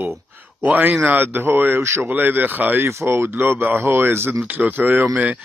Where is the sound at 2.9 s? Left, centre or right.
Right.